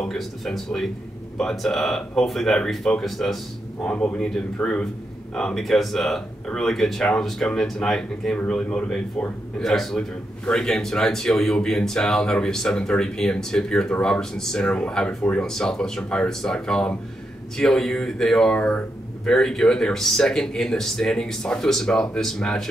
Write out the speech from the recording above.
Focused defensively, but hopefully that refocused us on what we need to improve because a really good challenge is coming in tonight, and a game we're really motivated for in Texas Lutheran. Great game tonight. TLU will be in town. That'll be a 7:30 p.m. tip here at the Robertson Center. We'll have it for you on southwesternpirates.com. TLU, they are very good. They are second in the standings. Talk to us about this matchup.